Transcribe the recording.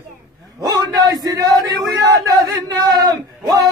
Unna islan i wiyanna d-innam, wa